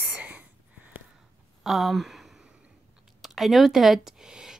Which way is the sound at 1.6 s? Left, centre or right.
Centre.